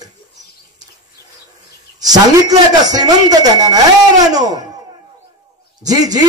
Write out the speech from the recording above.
सांगितलं का श्रीमंत धनाना रानो जी जी.